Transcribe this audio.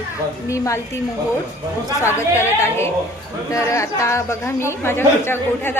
मी मालती मोहोळ तुमचं स्वागत करत आहे. तर आता बघा, मी माझ्या घरच्या गोठ्यात.